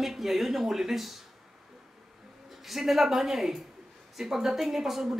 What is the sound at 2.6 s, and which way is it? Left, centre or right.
Speech, centre.